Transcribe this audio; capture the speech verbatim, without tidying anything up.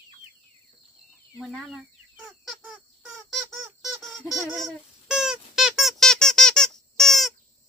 Mưa nam à.